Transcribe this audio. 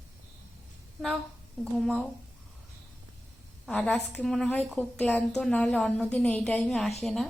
নাও ঘুমাও। আর আজকে মনে হয় খুব ক্লান্ত, নাহলে অন্যদিন এই টাইমে আসে না।